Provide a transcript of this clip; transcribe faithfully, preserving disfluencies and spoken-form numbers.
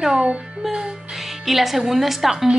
Pero... Y la segunda está muy